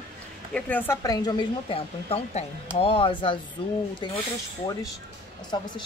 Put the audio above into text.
E a criança aprende ao mesmo tempo. Então tem rosa, azul, tem outras cores. É só você